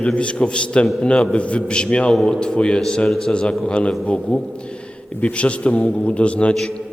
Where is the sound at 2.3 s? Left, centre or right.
Centre.